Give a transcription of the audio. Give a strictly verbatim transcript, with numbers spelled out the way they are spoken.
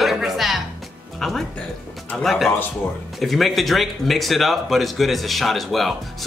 one hundred percent. I like that. I like that. I vouch for it. If you make the drink, mix it up, but it's good as a shot as well. So.